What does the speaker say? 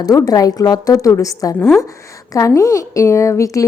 Dry క్లాత్తో తుడుస్తాను. కానీ weekly